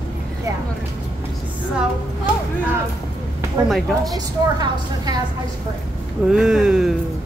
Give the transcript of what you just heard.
Yeah. So, Oh my gosh. Only storehouse that has ice cream. Ooh.